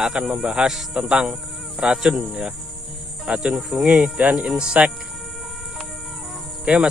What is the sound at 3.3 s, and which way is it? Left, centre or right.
Speech, centre.